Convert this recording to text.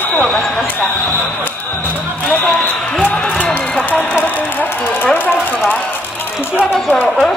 を増しました。また、宮本城に保管されています大太鼓は、岸和田城大